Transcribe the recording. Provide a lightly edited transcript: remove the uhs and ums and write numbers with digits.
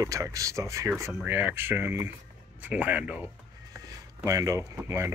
Tech stuff here from Riaction. Lando.